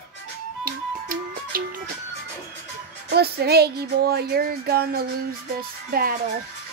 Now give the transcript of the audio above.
Listen, Eggy boy, you're gonna lose this battle.